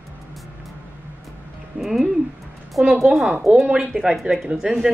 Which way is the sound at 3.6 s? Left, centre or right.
Right.